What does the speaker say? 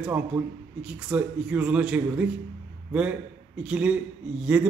Ampul iki kısa iki uzuna çevirdik ve ikili 7.